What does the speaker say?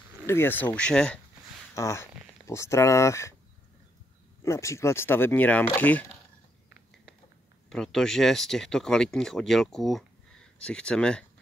Dvě souše a po stranách například stavební rámky, protože z těchto kvalitních oddělků si chceme